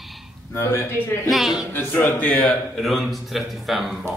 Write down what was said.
Nej, men jag tror att det är runt 35 barn.